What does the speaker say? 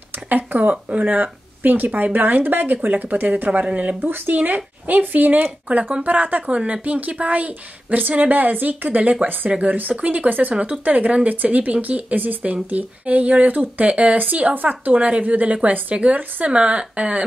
Ecco una Pinkie Pie Blind Bag, quella che potete trovare nelle bustine. E infine quella comparata con Pinkie Pie versione basic delle Equestria Girls. Quindi queste sono tutte le grandezze di Pinkie esistenti. E io le ho tutte. Sì, ho fatto una review delle Equestria Girls, ma